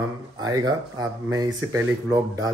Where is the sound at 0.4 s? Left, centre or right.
Centre.